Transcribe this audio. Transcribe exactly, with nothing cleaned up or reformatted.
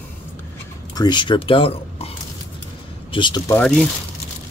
Pretty stripped out. Just the body.